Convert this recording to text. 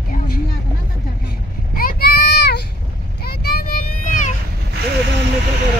नहीं आता ना तब झरना। मम्मी क्या कर?